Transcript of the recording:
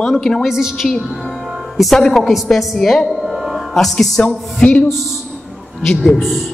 Humano que não existia. E sabe qual que espécie é? As que são filhos de Deus.